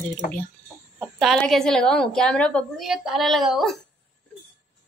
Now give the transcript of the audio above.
Late हो गया। अब ताला कैसे लगाऊं, कैमरा पकड़ूं या ताला लगाऊं?